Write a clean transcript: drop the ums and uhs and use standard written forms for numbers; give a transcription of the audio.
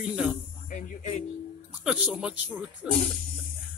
Now. And you ate so much fruit.